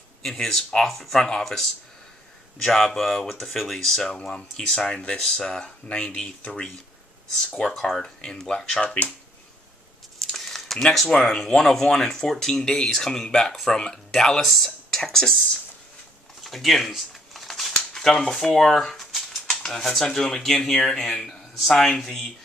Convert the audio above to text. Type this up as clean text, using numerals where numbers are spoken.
In his front office job with the Phillies. So he signed this 93 scorecard in black Sharpie. Next one, 1 of 1 in 14 days, coming back from Dallas, Texas. Again, got him before, had sent to him again here and signed the